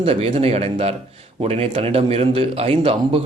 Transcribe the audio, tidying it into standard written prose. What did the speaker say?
வேதனை அடைந்தார். உடனே தன்னிடம் இருந்து 5 அம்புகள்.